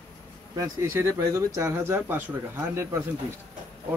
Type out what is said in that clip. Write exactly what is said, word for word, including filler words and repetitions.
Friends, এই শাড়িটার price হবে চার হাজার পাঁচশো টাকা, hundred percent fixed.